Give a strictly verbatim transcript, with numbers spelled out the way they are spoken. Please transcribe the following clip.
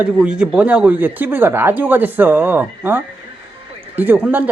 가지고 이게 뭐냐고. 이게 티비가 라디오가 됐어. 어? 이게 혼난.